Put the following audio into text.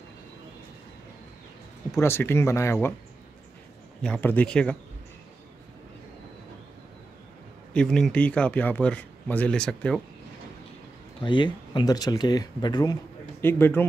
पूरा सिटिंग बनाया हुआ यहाँ पर देखिएगा। इवनिंग टी का आप यहाँ पर मज़े ले सकते हो। तो आइए अंदर चल के बेडरूम, एक बेडरूम।